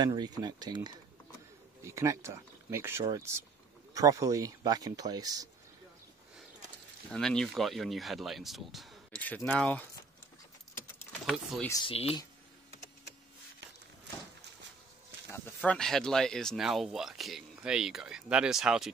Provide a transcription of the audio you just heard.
Then reconnecting the connector. Make sure it's properly back in place. And then you've got your new headlight installed. You should now hopefully see that the front headlight is now working. There you go. That is how to